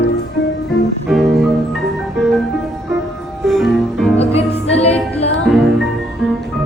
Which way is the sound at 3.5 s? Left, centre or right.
Centre.